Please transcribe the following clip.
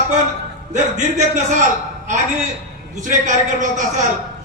आपण जर धीर देत नसाल आणि दुसरे कार्यक्रम लावत असाल.